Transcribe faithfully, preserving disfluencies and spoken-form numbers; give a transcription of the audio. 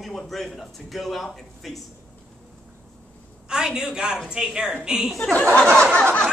One brave enough to go out and face it. I knew God would take care of me.